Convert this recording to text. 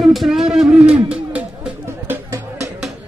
ترے ریفری نے۔